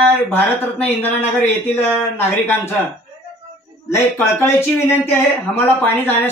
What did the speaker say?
भारतरत्न इंदिरानगर येथील नागरिकांचं लय कळकळीची विनंती आहे, आम्हाला पाणी जाण्यास.